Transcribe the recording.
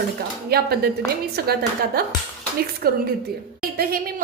तडका. या पद्धतीने मी सगळा तडका आता मिक्स करून घेते. इथं हे मी.